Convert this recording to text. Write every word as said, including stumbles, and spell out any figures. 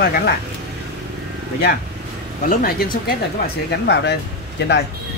Gắn lại. Được chưa? Và lúc này trên socket này các bạn sẽ gắn vào đây, trên đây.